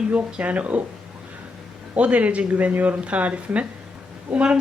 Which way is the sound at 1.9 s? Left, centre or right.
Right.